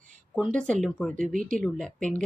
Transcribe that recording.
கொண்டு செல்லும் பொழுது வீட்டில் உள்ள பெண்கள்.